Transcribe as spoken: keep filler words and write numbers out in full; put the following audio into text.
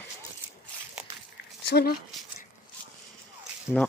Sono? No.